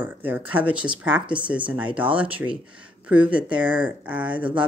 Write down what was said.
Their covetous practices and idolatry prove that the love